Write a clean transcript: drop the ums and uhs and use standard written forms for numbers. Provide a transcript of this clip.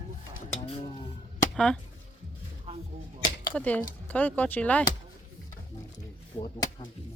Hả? Có tiền có chỉ lại.